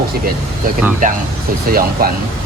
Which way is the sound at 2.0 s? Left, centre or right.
Right.